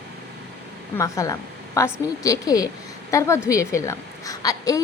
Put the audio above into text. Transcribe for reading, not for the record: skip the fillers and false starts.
মাখালাম। 5 minute রেখে তারপর ধুয়ে ফেললাম। আর এই।